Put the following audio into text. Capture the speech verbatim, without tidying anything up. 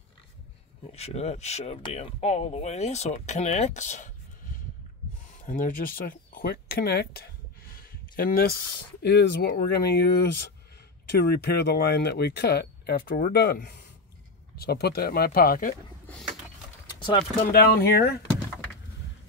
Make sure that's shoved in all the way so it connects. And there's just a quick connect. And this is what we're gonna use to repair the line that we cut after we're done. So I'll put that in my pocket. So I have to come down here.